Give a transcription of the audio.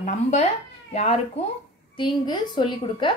நம்ம யாருக்கும் தீங்கு சொல்லி கொடுக்க